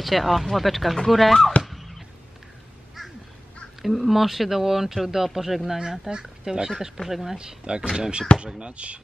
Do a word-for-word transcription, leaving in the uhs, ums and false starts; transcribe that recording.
O, łapeczka w górę. Mąż się dołączył do pożegnania, tak? Chciał Tak. się też pożegnać. Tak, chciałem się pożegnać.